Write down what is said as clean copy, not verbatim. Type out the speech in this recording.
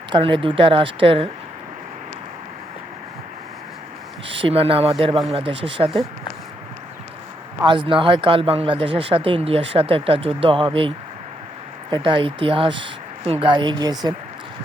কারণ এই দুইটা রাষ্ট্রের সীমানা আমাদের বাংলাদেশের সাথে। আজ না হয় কাল বাংলাদেশের সাথে ইন্ডিয়ার সাথে একটা যুদ্ধ হবেই, এটা ইতিহাস গায়ে গিয়েছে।